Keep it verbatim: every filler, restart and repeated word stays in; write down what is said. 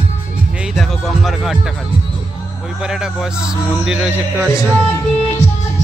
এই দেখো গঙ্গার ঘাটটা খালি, ওই পারে একটা বস মন্দির রয়েছে দেখতে পাচ্ছ।